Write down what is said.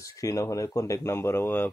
स्क्रिनाव होनाय कन्टेक्ट नाम्बाराव।